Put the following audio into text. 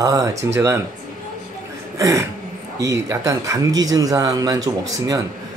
지금 제가 이 약간 감기 증상만 좀 없으면.